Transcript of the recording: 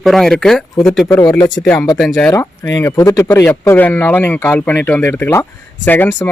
டிப்பரும் இருக்குது. புது டிப்பர் 1,55,000. நீங்கள் புது டிப்பர் எப்போ வேணும்னாலும் நீங்கள் கால் பண்ணிவிட்டு வந்து எடுத்துக்கலாம். செகண்ட்ஸ்.